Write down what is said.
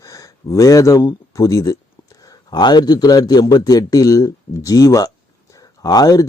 வேதம் புதிது. 1988இல் ஜீவா.